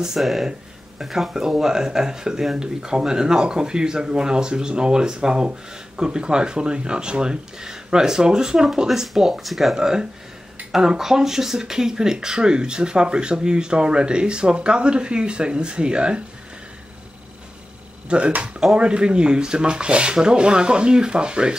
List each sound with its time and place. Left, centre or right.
0.2 s speech: centre
8.8 s speech: centre
9.8 s speech: centre
18.0 s speech: right